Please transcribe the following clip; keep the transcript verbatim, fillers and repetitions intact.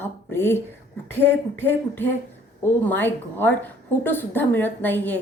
बापरे, कुठे कुठे कुठे? ओ my God, फोटोसुद्धा मिळत नाही आहे.